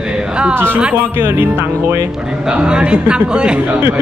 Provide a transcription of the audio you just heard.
有一首歌叫《恁东花》。恁东花。